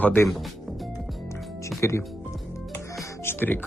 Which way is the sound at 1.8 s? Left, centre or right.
Left.